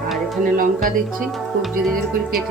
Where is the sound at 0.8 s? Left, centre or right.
Centre.